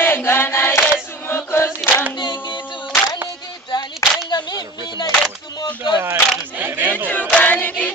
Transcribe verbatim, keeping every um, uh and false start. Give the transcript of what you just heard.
Na Yesu Mwokozi wangu? Ni kitu gani kitanitenga mimi na Yesu Mwokozi wangu? Ni kitu gani?